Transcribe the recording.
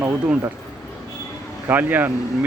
నవ్వుతూ ఉంటారు. కాలియా.